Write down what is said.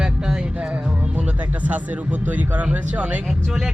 এটা মূলত একটা ছাঁচের উপর তৈরি করা হয়েছে অনেক। অ্যাকচুয়ালি।